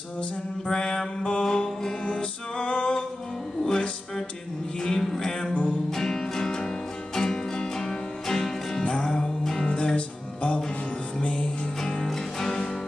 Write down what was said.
And brambles, oh, whisper, didn't he ramble? And now there's a bubble of me.